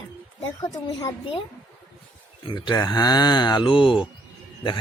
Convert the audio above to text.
দেখো তুমি হাত দিয়ে। এটা হ্যাঁ আলু দেখা।